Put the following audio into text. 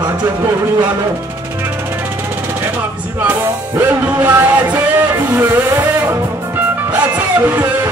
Àjọpọ̀ orí wa lọ. Ẹ máa fi sínú abọ́. Olúwa, ẹ tóbi o, ẹ tóbi o.